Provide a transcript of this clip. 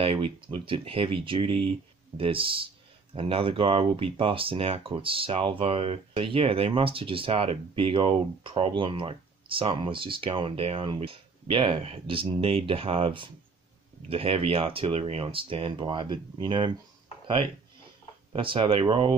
We looked at Heavy Duty. There's another guy will be busting out called Salvo. So yeah, they must have just had a big old problem, like something was just going down with, yeah, just need to have the heavy artillery on standby. But, you know, hey, that's how they roll.